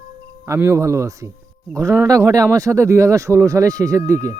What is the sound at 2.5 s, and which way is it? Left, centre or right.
A man's voice, right.